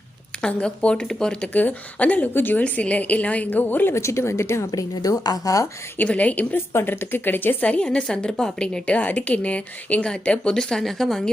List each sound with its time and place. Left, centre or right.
0.4 s speech: centre
1.5 s a woman's voice: left
3.9 s speech: left
4.7 s a woman's voice: left
6.0 s a woman's voice: left; by 11.2 s centre